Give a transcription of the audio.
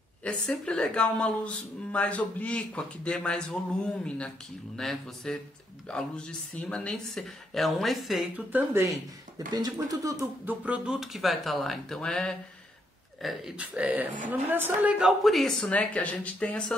É sempre legal uma luz mais oblíqua, que dê mais volume naquilo, né? A luz de cima nem se, é um efeito também. Depende muito do produto que vai estar lá. Então, a iluminação é legal por isso, né? Que a gente tem essas